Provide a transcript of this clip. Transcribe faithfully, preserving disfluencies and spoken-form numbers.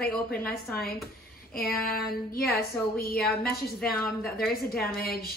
I opened last time. And yeah, so we uh, messaged them that there is a damage.